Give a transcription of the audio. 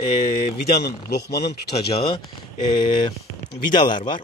Vidanın, lokmanın tutacağı vidalar var.